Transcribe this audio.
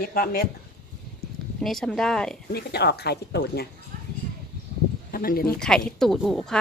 นี่เพาะเม็ด อันนี้ทำได้ นี่ก็จะออกไข่ที่ตูดไง ถ้ามัน มีไข่ที่ตูดอู่ค่ะ